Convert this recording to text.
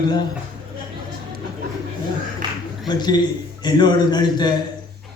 பற்றி என்னோடு நடித்த.